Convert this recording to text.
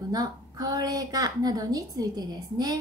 の高齢化などについてですね。